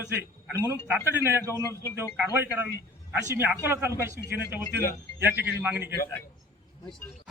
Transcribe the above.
आणि म्हणून तातडीने या गव्हर्नर कारवाई करावी अशी मी अकोला तालुका शिवसेनेच्या वतीनं या ठिकाणी मागणी करीत आहे.